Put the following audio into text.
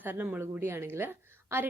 സാധാരണ മുളക് പൊടിയാണെങ്കിൽ അര